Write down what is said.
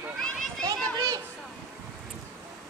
Atenta, Bri!